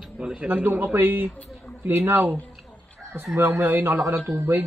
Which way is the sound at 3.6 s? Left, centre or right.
Right.